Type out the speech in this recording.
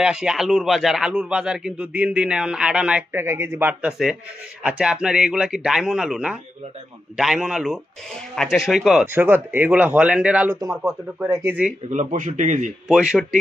আসি আলুর বাজার। আলুর বাজার কিন্তু দিন দিন এখন আড়ানা 1 টাকা কেজি বাড়তেছে। আচ্ছা, আপনার এগুলা কি ডায়মন্ড আলু না? ডায়মন্ড আলু। আচ্ছা সৈকত, সৈকত, এগুলা হল্যান্ডের আলু তোমার কতটুকু করে কেজি? এগুলো 65 কেজি। 65।